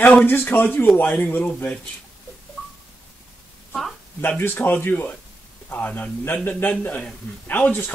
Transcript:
Alan just called you a whining little bitch. Huh? Nub just called you. No. Alan just